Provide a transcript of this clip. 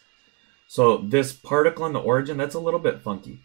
So this particle on the origin, that's a little bit funky.